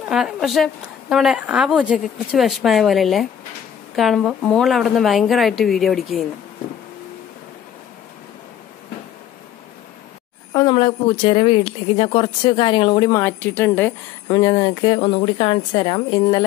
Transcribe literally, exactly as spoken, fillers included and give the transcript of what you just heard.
പക്ഷെ നമ്മുടെ ആ പൂച്ചയ്ക്ക് കുറച്ച് വിഷമായ പോലെയല്ലേ കാണുമ്പോൾ. മോൾ അവിടെ നിന്ന് ഭയങ്കരമായിട്ട് വീഡിയോ പിടിക്കുന്നു. അപ്പോൾ നമ്മൾ പൂച്ചയുടെ വീട്ടിലേക്ക് ഞാൻ കുറച്ച് കാര്യങ്ങളും കൂടി മാറ്റിയിട്ടുണ്ട്. അപ്പം ഞാൻ നിങ്ങൾക്ക് ഒന്നുകൂടി കാണിച്ചു തരാം. ഇന്നലെ.